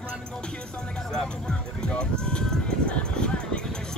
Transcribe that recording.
7. Here we go.